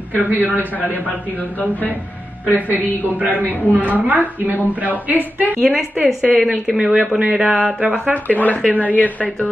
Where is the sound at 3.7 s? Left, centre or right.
Left.